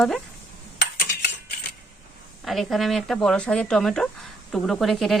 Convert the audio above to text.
হবে। আর এখানে আমি একটা বড় সাইজের টমেটো টুকরো করে কেটে।